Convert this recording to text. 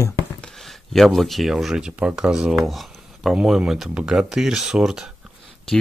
Яблоки я уже эти показывал. По-моему, это богатырь сорт.